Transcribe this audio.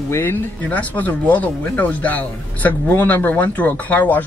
Wind, you're not supposed to roll the windows down. It's like rule number 1 through a car wash.